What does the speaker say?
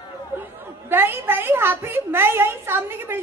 Very very happy. मैं यही सामने की बिल्डिंग।